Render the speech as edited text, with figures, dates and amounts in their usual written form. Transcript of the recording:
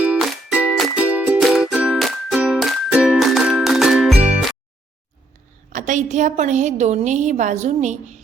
आता इथे आपण हे दोन्हीही बाजूंनी.